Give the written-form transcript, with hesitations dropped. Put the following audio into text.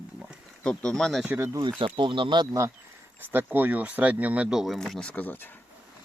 Була. Тобто в мене чередується повномедна з такою середньомедовою, можна сказати.